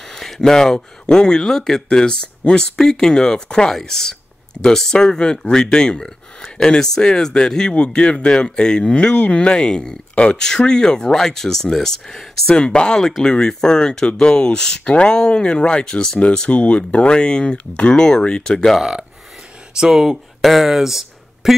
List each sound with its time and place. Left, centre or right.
0.1 s a sound: centre
1.0 s speech: centre
16.4 s speech: left
18.8 s speech: centre